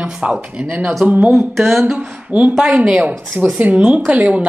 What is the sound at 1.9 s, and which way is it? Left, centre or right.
A woman's voice, right.